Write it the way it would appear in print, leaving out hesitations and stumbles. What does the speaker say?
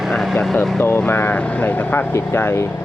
อาจจะเติบโตมาในสภาพจิตใจ